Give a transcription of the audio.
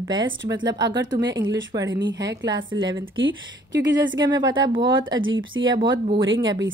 Best. मतलब अगर तुम्हें इंग्लिश पढ़नी है क्लास 11th की, क्योंकि जैसे कि हमें पता है बहुत अजीब सी है, बहुत बोरिंग है।